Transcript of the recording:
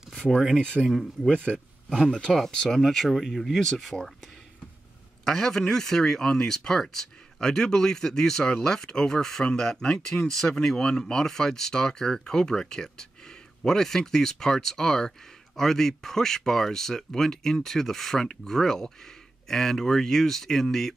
For anything with it on the top, so I'm not sure what you'd use it for. I have a new theory on these parts. I do believe that these are left over from that 1971 modified Stalker Cobra kit. What I think these parts are, are the push bars that went into the front grille and were used in the